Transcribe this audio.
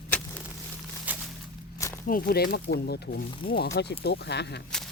มึงผู้ใดมากวนบ่ถมงัวเขาสิตกขาหัก